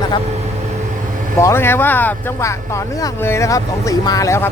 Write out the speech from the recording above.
นะครับ บอกแล้วไงว่าจังหวะต่อเนื่องเลยนะครับสองสีมาแล้วครับ